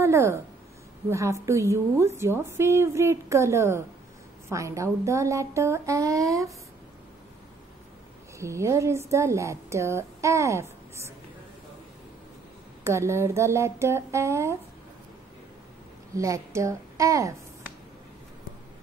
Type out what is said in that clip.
Color. You have to use your favorite color. Find out the letter F. Here is the letter F. Color the letter F. Letter F.